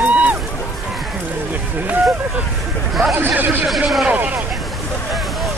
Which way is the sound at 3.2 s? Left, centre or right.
Right.